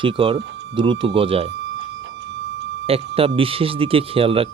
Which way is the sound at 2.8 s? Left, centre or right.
Right.